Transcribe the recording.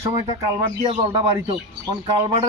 সময় একটা কালভার্ট দিয়া জলটা বাড়িত, কারণ কালভার্টের।